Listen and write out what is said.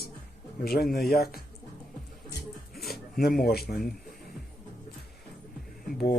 Вже ніяк не можна. Бо